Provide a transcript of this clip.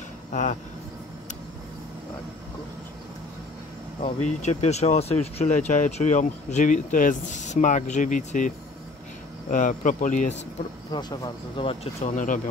Tak, kurczę. O, widzicie, pierwsze osy już przyleciały, czują, to jest smak żywicy. Propolis jest, proszę bardzo, zobaczcie, co one robią.